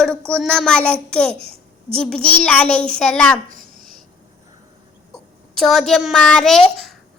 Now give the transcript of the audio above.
കൊടുക്കുന്ന മലക്ക് ജിബ്രീൽ അലൈഹിസ്സലാം. ചോദ്യം 6.